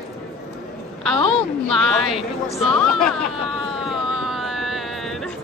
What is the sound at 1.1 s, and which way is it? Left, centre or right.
Speech, left.